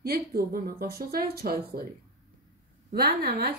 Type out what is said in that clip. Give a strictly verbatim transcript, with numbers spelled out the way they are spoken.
یک دوم قاشق چای‌خوری و نمک.